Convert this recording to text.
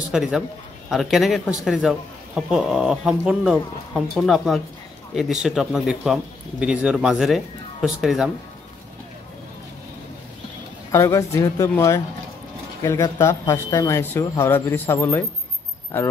খোজকাঢ়ি যাম আৰু কেনেকৈ খোজকাঢ়ি যাওঁ সম্পূৰ্ণ আপোনাক এই দৃশ্যটো আপোনাক দেখুৱাম। ব্ৰিজৰ মাজেৰে খোজকাঢ়ি যাম। আৰু গাইজ, যিহেতু মই কেলকাতা ফাৰ্ষ্ট টাইম আহিছোঁ হাওৰা ব্ৰিজ চাবলৈ। আৰু।